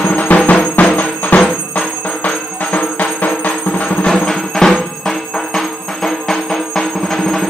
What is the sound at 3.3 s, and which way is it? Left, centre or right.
Drum, left.